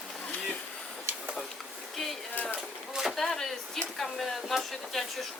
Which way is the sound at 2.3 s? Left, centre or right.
Left.